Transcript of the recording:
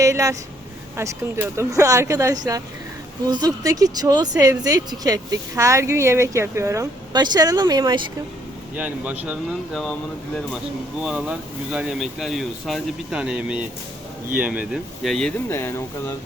Beyler, aşkım diyordum. Arkadaşlar, buzluktaki çoğu sebzeyi tükettik. Her gün yemek yapıyorum. Başarılı mıyım aşkım? Yani başarının devamını dilerim aşkım. Bu aralar güzel yemekler yiyoruz. Sadece bir tane yemeği yiyemedim. Ya yedim de yani o kadar.